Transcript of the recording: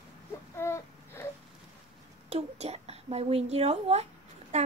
Chú cha, bài quyền gì rối quá. Phức tạp.